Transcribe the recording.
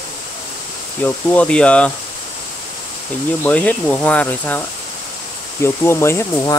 Kiều tua thì hình như mới hết mùa hoa rồi sao ạ. Kiều tua mới hết mùa hoa.